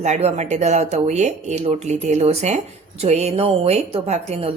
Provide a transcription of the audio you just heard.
લાડવા માટે દળાવતા હોઈએ એ લોટ લીધેલો છે. જો એ ન હોય તો ભાખરીનો.